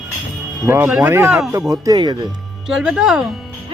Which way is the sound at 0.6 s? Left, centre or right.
Right.